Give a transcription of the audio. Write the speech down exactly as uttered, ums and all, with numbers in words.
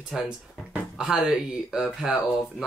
tens. I had a, a pair of